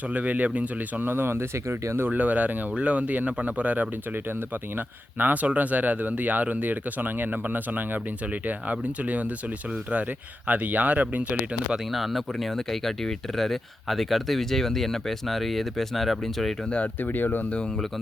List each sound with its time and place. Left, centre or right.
0.1 s speech: right
1.0 s speech: right
2.0 s speech: right
5.1 s speech: right
11.9 s speech: centre
16.6 s speech: left
17.0 s speech: left